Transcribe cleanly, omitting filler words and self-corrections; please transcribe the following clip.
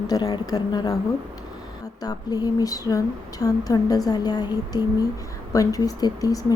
नंतर ॲड करणार आहोत. आता आपले हे मिश्रण छान थंड झाले आहे. ते मी 25 ते 30.